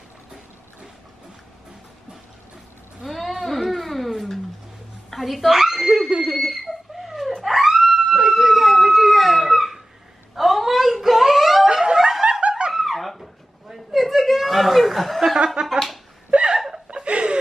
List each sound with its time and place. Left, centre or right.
3.1 s a sound: centre
5.1 s speech: centre
5.6 s laughter: centre
6.3 s fowl: centre
7.4 s a sound: centre
7.8 s dog: centre
10.3 s wail: centre
11.7 s snicker: centre
12.4 s snicker: right
12.7 s a sound: centre
15.3 s a sound: right
16.3 s laughter: right
16.5 s chuckle: centre
16.8 s chuckle: right